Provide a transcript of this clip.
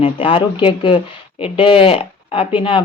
ಆರೋಗ್ಯಗ್ ಎಡ್ಡೆ ಆಪಿನ.